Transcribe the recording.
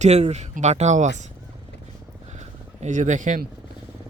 ইটের বাটাও আছে। এই যে দেখেন।